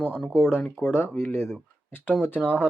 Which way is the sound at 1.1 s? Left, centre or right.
Left.